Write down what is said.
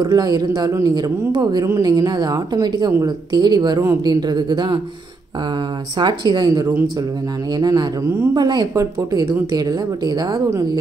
பொருளாக இருந்தாலும் நீங்கள் ரொம்ப விரும்புனீங்கன்னா அது ஆட்டோமேட்டிக்காக உங்களை தேடி வரும் அப்படின்றதுக்கு தான் சாட்சி தான் இந்த ரூம் சொல்லுவேன் நான். ஏன்னா நான் ரொம்பலாம் எஃபர்ட் போட்டு எதுவும் தேடலை. பட் ஏதாவது ஒன்று.